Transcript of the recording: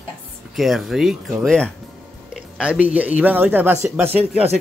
Qué rico, vea. Iván, ahorita va a ser, ¿qué va a hacer?